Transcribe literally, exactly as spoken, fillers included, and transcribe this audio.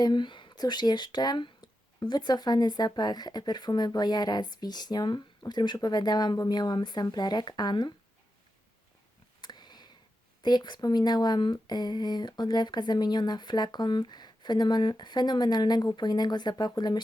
Cóż jeszcze? Wycofany zapach perfumy Bojara z wiśnią, o którym już opowiadałam, bo miałam samplerek An. Tak jak wspominałam, odlewka zamieniona w flakon fenomenalnego, upojnego zapachu dla